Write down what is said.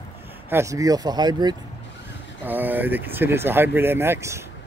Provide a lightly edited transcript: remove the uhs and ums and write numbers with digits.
Has to be off a hybrid. They consider this a hybrid MX.